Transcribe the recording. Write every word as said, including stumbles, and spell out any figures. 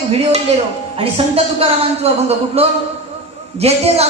Video दिलेलो आणि संत तुकारामांचो अभंग कुठलो? जेथे.